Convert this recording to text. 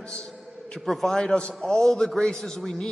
To provide us all the graces we need.